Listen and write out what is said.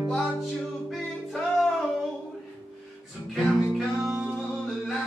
What you've been told, some chemical.